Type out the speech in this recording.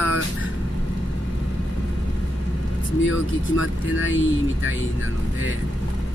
積み置き決まってないみたいなので。